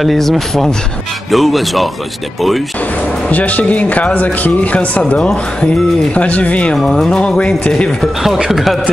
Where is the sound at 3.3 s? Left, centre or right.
Left.